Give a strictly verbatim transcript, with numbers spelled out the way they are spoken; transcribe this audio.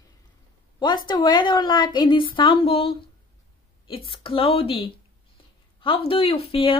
What's the weather like in Istanbul? It's cloudy. How do you feel?